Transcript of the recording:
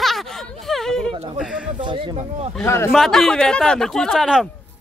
Mati ve ta, na kichat ham?